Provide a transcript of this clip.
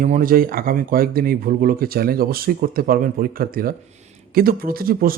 নিয়ম অনুযায়ী আগামী কয়েকদিন এই ভুলগুলোকে চ্যালেঞ্জ অবশ্যই করতে পারবেন পরীক্ষার্থীরা, কিন্তু প্রতিটি প্রশ্ন।